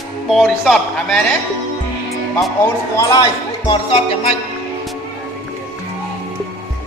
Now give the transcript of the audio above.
បរិសុទ្ធអាមែនទេបងប្អូនស្គាល់ហើយស្គួតបរិសុទ្ធយ៉ាងម៉េច?